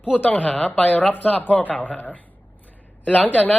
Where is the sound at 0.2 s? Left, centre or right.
Left.